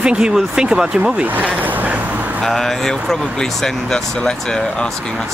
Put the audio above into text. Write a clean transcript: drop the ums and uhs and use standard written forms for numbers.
Think he will think about your movie? He'll probably send us a letter asking us.